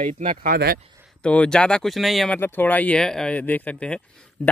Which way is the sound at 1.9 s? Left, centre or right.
Centre.